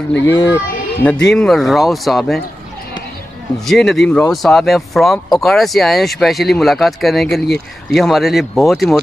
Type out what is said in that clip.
ये नदीम राव साहब हैं, ये नदीम राव साहब हैं, फ्रॉम ओकाड़ा से आए हैं स्पेशली मुलाकात करने के लिए। ये हमारे लिए बहुत ही।